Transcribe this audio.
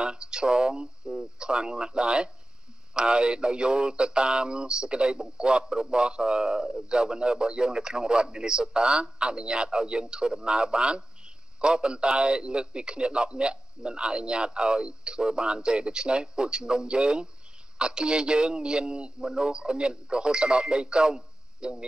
ឆ្លងគឺខ្លាំងណាស់ដែរ ហើយដោយយល់ទៅតាមសេចក្តីបង្គាប់របស់ Governor របស់យើងនៅក្នុងរដ្ឋ Minnesota អនុញ្ញាតឲ្យយើងធ្វើដំណើរបាន ក៏ប៉ុន្តែលើសពីគ្នា10នាក់មិនអនុញ្ញាតឲ្យធ្វើបានទេ។ ដូច្នេះពួកជំនុំយើង អាគារយើងមានមនុស្សមានរហូតដល់3ក្រុមយើង។